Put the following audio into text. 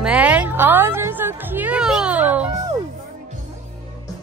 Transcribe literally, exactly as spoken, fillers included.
Man, oh, those are so cute.